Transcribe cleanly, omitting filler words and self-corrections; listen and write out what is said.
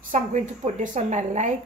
So I'm going to put this on my leg.